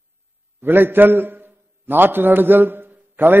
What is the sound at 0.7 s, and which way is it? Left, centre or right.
A man's voice, right.